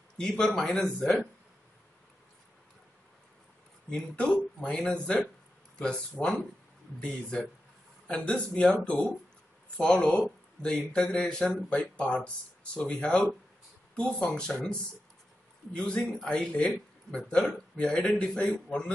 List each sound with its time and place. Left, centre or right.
0.2 s speech: centre
4.6 s speech: centre